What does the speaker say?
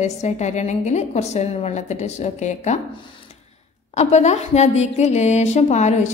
പേസ്റ്റായിട്ട് അരിയണമെങ്കിൽ കുറച്ച് നേരം വെള്ളത്തിട്ട് കേൾക്കാം. അപ്പോൾ ഇതാ ഞാൻ ഇതിലേക്ക് ലേശം പാൽ ഒഴിച്ച്.